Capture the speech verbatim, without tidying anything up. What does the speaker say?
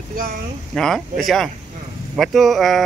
Terang. Ha, dah siap ah. Lepas tu uh,